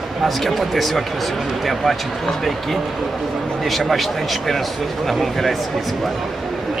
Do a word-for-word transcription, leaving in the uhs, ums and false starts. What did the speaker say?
Mas o que aconteceu aqui no segundo tempo, a atitude da equipe, me deixa bastante esperançoso que nós vamos virar esse, esse quadro.